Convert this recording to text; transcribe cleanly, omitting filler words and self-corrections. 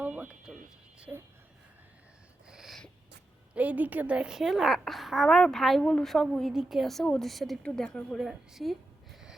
পাখি চলে যাচ্ছে। এইদিকে দেখেন, আমার ভাই বোন সব ওইদিকে আছে, ওদের সাথে একটু দেখা করে আসি।